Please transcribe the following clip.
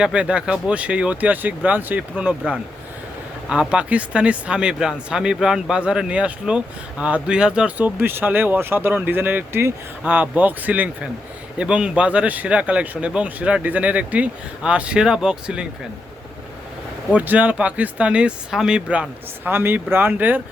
আপনি দেখাবো সেই ঐতিহাসিক ব্র্যান্ড, সেই পুরনো brand, Pakistani Sami brand. Sami brand বাজারে নিয়ে আসলো 2024 সালে অসাধারণ ডিজাইনের একটি box ceiling fan এবং বাজারের সেরা কালেকশন এবং সেরা ডিজাইনের একটি সেরা box ceiling fan, original Pakistani Sami brand. Sami ব্র্যান্ডের।